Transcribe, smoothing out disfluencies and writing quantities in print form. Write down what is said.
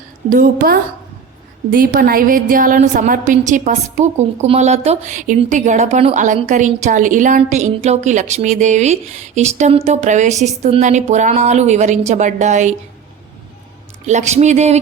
ధూప దీప నైవేద్యాలను సమర్పించి పసుపు కుంకుమలతో ఇంటి గడపను అలంకరించాలి. ఇలాంటి ఇంట్లోకి లక్ష్మీదేవి ఇష్టంతో ప్రవేశిస్తుందని పురాణాలు వివరించబడ్డాయి. లక్ష్మీదేవి.